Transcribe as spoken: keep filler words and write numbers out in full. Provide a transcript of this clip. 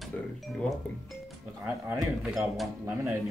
So you're welcome. Look, I, I don't even think I want lemonade anymore.